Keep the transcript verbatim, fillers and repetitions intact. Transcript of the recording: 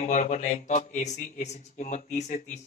बरोबर length of AC. AC ची किंमत तीस आहे, तीस.